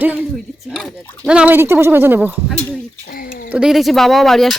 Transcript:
না না, আমি এদিক থেকে বসে মেজে নেবো। তো দেখি দেখছি বাবাও বাড়ি আসলো।